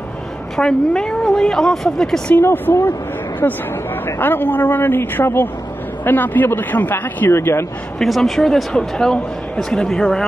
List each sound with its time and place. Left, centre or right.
0.6 s a man's voice: centre
2.4 s a man's voice: left
4.2 s a man's voice: left
7.2 s speech: left
8.0 s a man's voice: centre